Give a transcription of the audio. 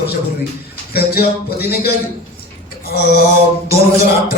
वर्षापूर्वी. त्यांच्या पतीने काय 2018.